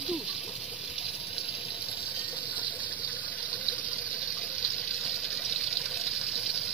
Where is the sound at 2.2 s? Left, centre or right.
Right; by 6.6 s centre.